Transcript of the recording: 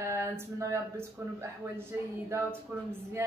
نتمنى يا ربي تكونوا باحوال جيدة وتكونوا مزيان.